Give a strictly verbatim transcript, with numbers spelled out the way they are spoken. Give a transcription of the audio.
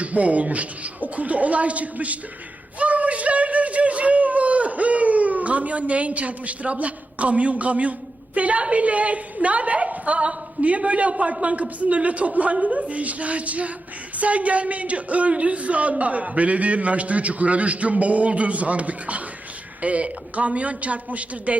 Boğulmuştur. Okulda olay çıkmıştır. Vurmuşlardır çocuğumu. Kamyon neyin çarpmıştır abla? Kamyon kamyon. Selam millet. Ne haber? Aa, niye böyle apartman kapısının önüne toplandınız? Necla'cığım sen gelmeyince öldün sandım. Belediyenin açtığı çukura düştün, boğuldun sandık. Ee, kamyon çarpmıştır.